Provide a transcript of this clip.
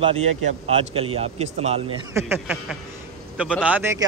बात यह है कि अब आजकल ये आपके इस्तेमाल में है। तो बता दें कि।